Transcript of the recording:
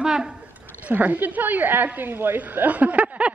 Come on. Sorry. You can tell your acting voice though.